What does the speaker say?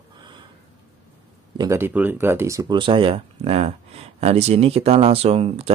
Yang nggak diisi pulsa ya. Nah, di sini kita langsung.